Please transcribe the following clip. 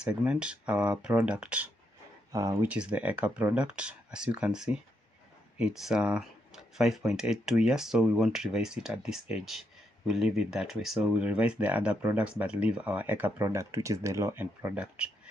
Segment, our product, which is the Eeka product, as you can see, it's 5.82 years, so we won't revise it at this age. We'll leave it that way. So we'll revise the other products but leave our Eeka product, which is the low end product.